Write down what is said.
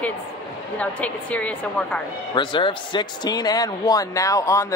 Kids, you know, take it serious and work hard. Reserve 16-1 now on the